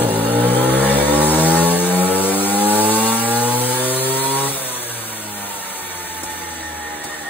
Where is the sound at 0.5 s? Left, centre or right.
Left.